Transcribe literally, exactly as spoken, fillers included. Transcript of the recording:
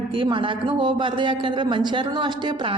ಮಾಡಾಕೂ ಹೋಗ್ಬಾರ್ದು. ಯಾಕಂದ್ರೆ ಮನುಷ್ಯರೂ ಅಷ್ಟೇ, ಪ್ರಾಣಿ.